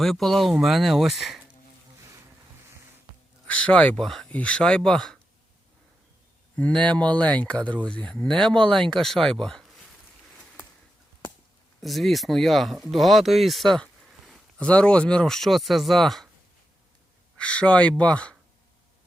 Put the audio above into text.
Випала у мене ось шайба. І шайба не маленька, друзі. Не маленька шайба. Звісно, я догадуюся за розміром, що це за шайба.